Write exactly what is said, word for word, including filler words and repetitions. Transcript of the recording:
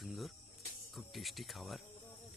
সুন্দর, খুব টেস্টি খাবার।